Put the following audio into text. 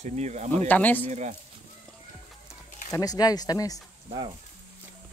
Sinira, Tamis. Sinira. Tamis guys, tamis. Daw.